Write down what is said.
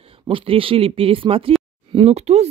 Может, решили пересмотреть? Ну, кто